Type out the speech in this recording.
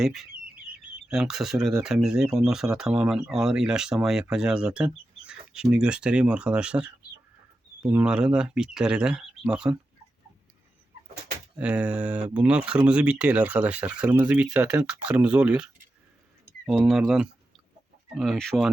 En kısa sürede temizleyip ondan sonra tamamen ağır ilaçlama yapacağız zaten. Şimdi göstereyim arkadaşlar. Bunları da, bitleri de bakın. Bunlar kırmızı bit değil arkadaşlar. Kırmızı bit zaten kıpkırmızı oluyor. Onlardan şu an.